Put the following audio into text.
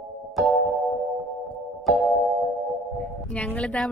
ഞങ്ങളിതാ.